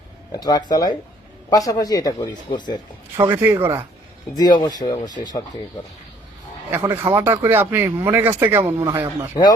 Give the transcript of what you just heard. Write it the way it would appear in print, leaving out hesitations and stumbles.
Truck চালাই, পাশাপাশি এটা করছি আর কি। শখে থেকে করা? জি অবশ্যই অবশ্যই শখ থেকে করা। এখন এই খামারটা করে আপনি মনের কাছ থেকে কেমন মনে হয় আপনার? হ্যাঁ।